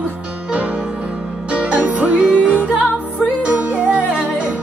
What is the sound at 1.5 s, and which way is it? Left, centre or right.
Music, right.